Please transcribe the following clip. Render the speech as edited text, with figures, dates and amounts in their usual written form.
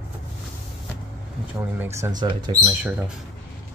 Which only makes sense that I take my shirt off.